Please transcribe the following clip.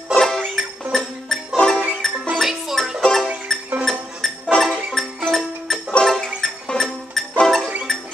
Wait for it.